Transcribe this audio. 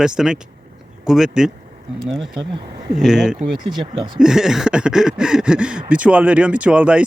Beslemek kuvvetli. Evet tabii. O zaman kuvvetli cep lazım. Bir çuval veriyorum, bir çuval daha.